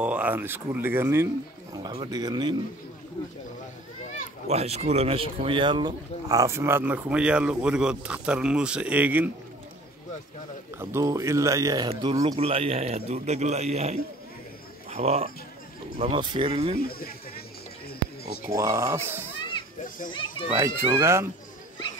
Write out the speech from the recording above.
Oo aan iskuul dhiganin, aan waxba dhiganin. Wax iskuula meesha kuma yaallo, caafimaadna kuma yaallo. Weligood dakhtar muuse eegin. Hadduu il la'yahay, hadduu lug la'yahay, hadduu dheg la'yahay, waxba lama fiirinin. Oo kuwaas waxay joogaan.